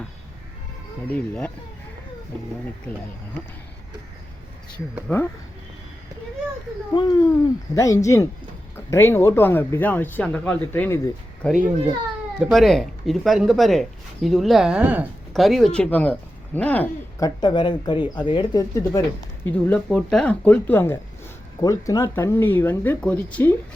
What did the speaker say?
வழி இல்லை, நிற்கல. ஸோ இதான் இன்ஜின். ட்ரெயின் ஓட்டுவாங்க இப்படி தான் வச்சு. அந்த காலத்து ட்ரெயின் இது, கறி இன்ஜின். இது பாரு, இது பாரு, இங்கே பாரு. இது உள்ள கறி வச்சுருப்பாங்க. என்ன கட்டை விறகு கறி. அதை எடுத்து எடுத்து இது பாரு, இது உள்ளே போட்டால் கொளுத்துவாங்க. கொளுத்துனா தண்ணி வந்து கொதித்து.